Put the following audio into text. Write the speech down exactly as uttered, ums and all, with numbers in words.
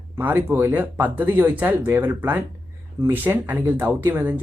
മാറിപ്പോകല്. പദ്ധതി ചോദിച്ചാൽ Wavell plan, mission അല്ലെങ്കിൽ ദൗത്യം ഏതെന്ന്.